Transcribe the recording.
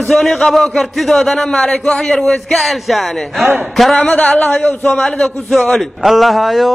Kalsooni qaboo kartidoodana maalay koox yar wayska celshaane. Karaamada Allahayow Soomaalida ku soo celi. Allahayo.